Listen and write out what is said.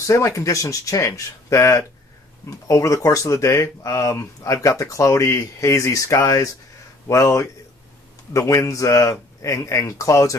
Say my conditions change, that over the course of the day, I've got the cloudy, hazy skies. Well, the winds and clouds.